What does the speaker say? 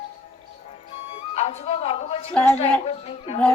आजोबा वाघोबाची गोष्ट ऐकवत नाहीत ना?